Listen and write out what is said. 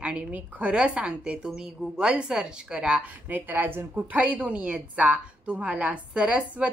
आणि मी खरं सांगते, तुम्ही गुगल सर्च करा, नाहीतर अजून कुठंही दुनियेत जा, तुम्हाला सरस्वती.